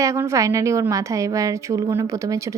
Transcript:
এখন ফাইনালি ওর মাথায় এবার চুলগুলো প্রথমে ছোটো।